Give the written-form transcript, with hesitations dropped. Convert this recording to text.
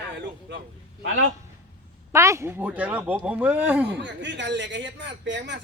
ลุงลอง ไปแล้ว ไป กูพูดจากระบบของมึง คือกันแหละก็เฮ็ดมาแปลงมา